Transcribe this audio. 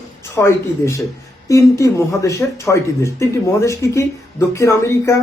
6টি দেশে, তিনটি মহাদেশের 6টি দেশ। তিনটি মহাদেশ কি কি? দক্ষিণ আমেরিকা,